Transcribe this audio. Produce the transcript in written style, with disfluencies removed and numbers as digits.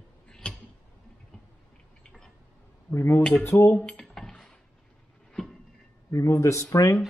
Remove the tool, remove the spring.